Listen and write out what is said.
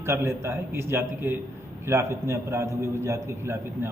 कर लेता है कि इस जाति के खिलाफ इतने अपराध हुए, उस जाति के खिलाफ इतने।